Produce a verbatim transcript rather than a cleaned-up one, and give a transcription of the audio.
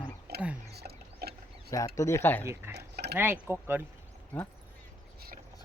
ચાર તો દેખાય. દેખાય ના, એક કોક કર્યું. હા.